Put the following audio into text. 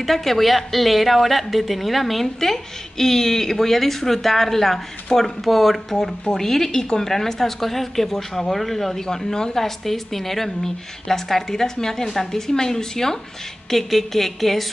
Que voy a leer ahora detenidamente y voy a disfrutarla por ir y comprarme estas cosas que, por favor, os lo digo, no os gastéis dinero en mí. Las cartitas me hacen tantísima ilusión que es.